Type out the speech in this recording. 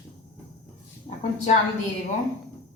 এখন চাল দিয়ে দেব।